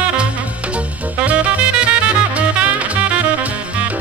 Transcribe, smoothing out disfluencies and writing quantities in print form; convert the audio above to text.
(no speech)